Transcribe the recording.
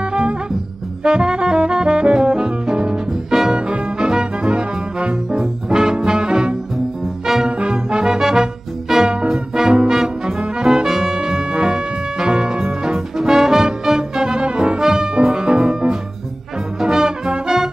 (no speech)